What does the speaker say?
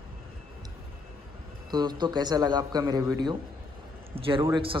तो दोस्तों कैसा लगा आपका मेरे वीडियो, ज़रूर एक।